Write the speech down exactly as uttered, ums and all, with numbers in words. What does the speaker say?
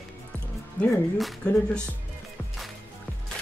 Here, you could have just.